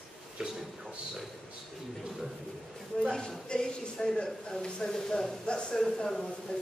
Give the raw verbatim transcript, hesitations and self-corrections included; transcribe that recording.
Just in cost savings is, is their view. Well, they usually, they usually say that um, solar thermal, that's solar thermal as opposed